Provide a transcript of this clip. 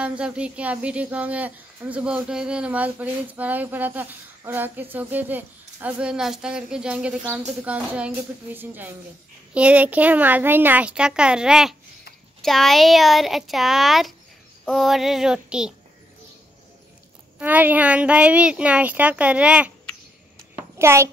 हम सब ठीक हैं, आप भी ठीक होंगे। हम सुबह उठे थे, नमाज़ पढ़ी थी, पढ़ा भी पढ़ा था और आके सो गए थे। अब नाश्ता करके जाएंगे दुकान पे, दुकान से आएंगे फिर ट्यूशन जाएंगे। ये देखिए हमारे भाई नाश्ता कर रहा है, चाय और अचार और रोटी। और रिहान भाई भी नाश्ता कर रहा है चाय।